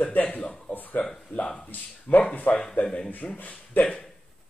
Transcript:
The deadlock of her love, this mortifying dimension that